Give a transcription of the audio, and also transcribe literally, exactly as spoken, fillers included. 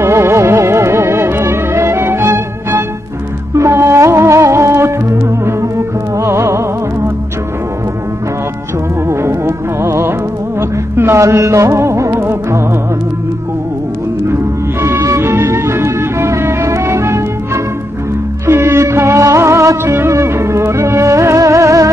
모두가 조각조각 날라간 꽃잎 기타줄에.